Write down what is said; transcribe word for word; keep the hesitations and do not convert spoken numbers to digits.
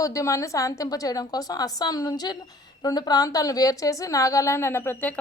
ఉద్యమాన్ని శాంతింప చేయడం కోసం అస్సాం నుంచి రెండు ప్రాంతాలను వేరు చేసి నాగాలాండ్ అనే ప్రత్యేక.